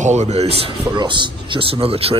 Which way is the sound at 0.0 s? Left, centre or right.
Right.